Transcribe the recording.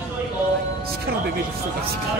力で出てきそうだ。